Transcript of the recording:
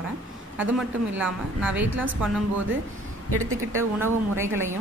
அது மட்டும் இல்லாமல் நான் வெயிட் லாஸ் பண்ணும்போது எடுத்துக்கிட்ட உணவு முறைகளையும்.